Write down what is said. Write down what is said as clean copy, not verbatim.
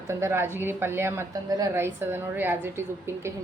ಮತ್ತಂದ್ರೆ ರಾಜಗಿರಿ ಪಲ್ಯ, ಮತ್ತಂದ್ರೆ ರೈಸ್ ಅದ ನೋಡ್ರಿ. As it is ಉಪ್ಪಿನಕಾಯಿ.